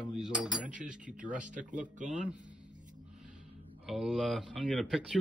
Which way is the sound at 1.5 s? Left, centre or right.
Right.